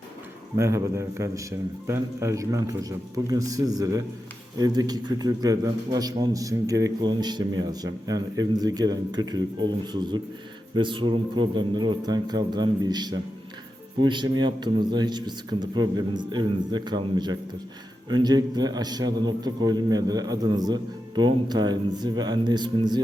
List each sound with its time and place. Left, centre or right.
0.5 s a man's voice: centre